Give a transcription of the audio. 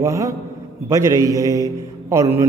वह बज रही है। और उन्होंने।